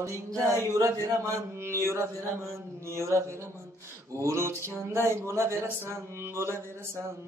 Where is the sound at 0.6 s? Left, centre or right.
Right.